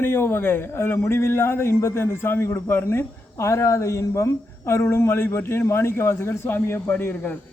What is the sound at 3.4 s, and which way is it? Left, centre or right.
A woman's voice, left.